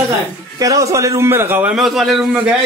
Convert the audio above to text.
कह रहा उस वाले रूम में रखा हुआ है, मैं उस वाले रूम में गया।